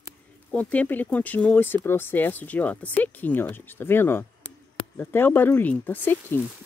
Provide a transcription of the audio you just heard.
Com o tempo ele continua esse processo de, ó, tá sequinho, ó, gente, tá vendo, ó? Dá até o barulhinho, tá sequinho.